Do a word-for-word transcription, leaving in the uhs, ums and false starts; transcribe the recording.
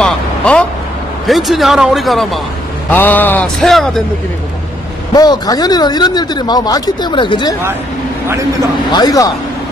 어? 벤츠니 하나 오니까 막, 아, 새야가 된 느낌이구만. 뭐, 강현이는 이런 일들이 막 많기 때문에, 그지? 아, 아닙니다. 아이가.